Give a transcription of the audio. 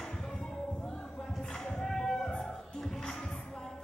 The whole hood riding skateboards, doing tricks like.